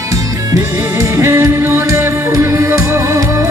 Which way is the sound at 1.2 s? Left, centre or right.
Right.